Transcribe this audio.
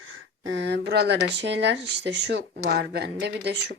Buralara şeyler işte şu var bende, bir de şu.